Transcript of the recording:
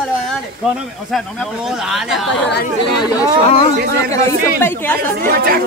Dale, dale. No, no, o sea, no me apreté. No, dale, dale. Que le hizo pay, que hace así.